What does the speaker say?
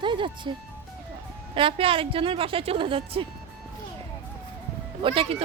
কোথায় যাচ্ছে রাফি? আরেকজনের বাসায় চলে যাচ্ছে। ওটা কি?